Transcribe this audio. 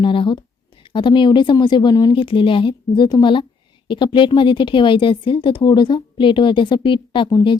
आहोत. आता मी एवढे समोसे बनवून घेतलेले आहेत. जर तुम्हाला एका प्लेटमध्ये ते ठेवायचे असतील तर थोडंसं प्लेटवरती असं पीठ टाकून घ्या.